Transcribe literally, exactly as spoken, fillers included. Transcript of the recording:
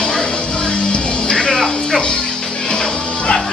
Stand it up. Let's go.